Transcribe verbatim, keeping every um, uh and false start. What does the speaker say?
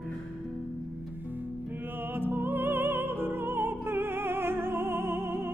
L'attendre en pleurant.